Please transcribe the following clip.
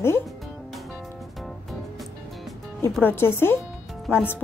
ఇప్పుడు వచ్చేసి 1 స్పూన్.